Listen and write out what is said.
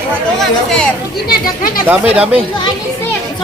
Dami, dami.